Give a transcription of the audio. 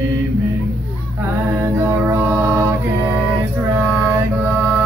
And the rocket's red.